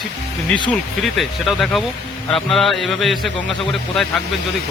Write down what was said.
নিঃশুল্ক ফ্রিতে, সেটাও দেখাবো। আর আপনারা এভাবে এসে গঙ্গাসাগরে কোথায় থাকবেন, যদি